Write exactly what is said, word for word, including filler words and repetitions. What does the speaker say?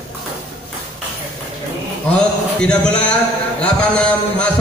Out, tidak bola, delapan enam masuk.